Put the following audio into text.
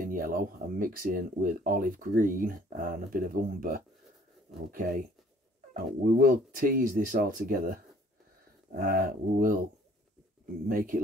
Yellow I'm mixing with olive green and a bit of umber. Okay, we will tease this all together. We will make it